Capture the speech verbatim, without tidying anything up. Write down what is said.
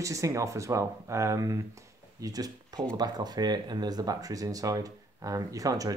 This thing off as well. Um, you just pull the back off here and there's the batteries inside. Um, you can't charge.